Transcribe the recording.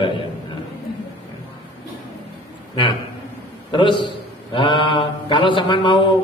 Ya. Nah, terus kalau sampean mau.